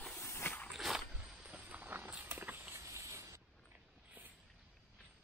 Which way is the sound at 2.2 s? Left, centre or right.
Right.